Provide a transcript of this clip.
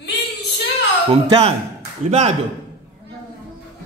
منشار. ممتاز. اللي بعده.